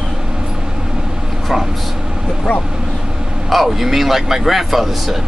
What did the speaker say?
The crumbs. The crumbs. Oh, you mean like my grandfather said?